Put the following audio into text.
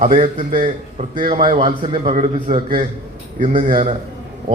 അദ്ദേഹത്തിന്റെ പ്രത്യേകമായ വാത്സല്യം പ്രകടിപ്പിച്ചതൊക്കെ ഇന്ന് ഞാൻ.